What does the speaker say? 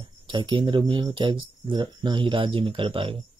चाहे केंद्र में हो चाहे ना ही राज्य में कर पाएगा।